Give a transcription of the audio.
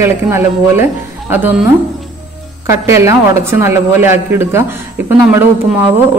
ഇളക്കി നല്ലപോലെ അതൊന്ന് കട്ടയെല്ലാം ഉടച്ച് നല്ലപോലെ ആക്കി എടുക്കുക. ഇപ്പം നമ്മുടെ ഉപ്പുമാവ്.